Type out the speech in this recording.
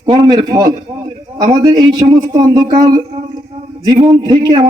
কর্মের ফল। আমাদের এই সমস্ত অন্ধকার জীবন থেকে।